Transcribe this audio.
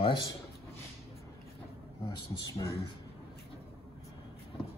Nice, nice and smooth.